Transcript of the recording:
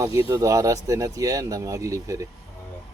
કીધું તો આ રસ્તે નથી આવ્યા ને તમે આગલી ફેરે.